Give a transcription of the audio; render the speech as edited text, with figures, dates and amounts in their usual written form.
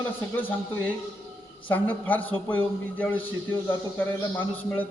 मला सगळं सांगतो, हे सांगणं फार सोपं आहे हो. मी ज्यावेळेस शेतीवर जातो करायला, माणूस मिळत.